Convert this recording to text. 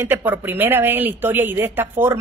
Por primera vez en la historia y de esta forma.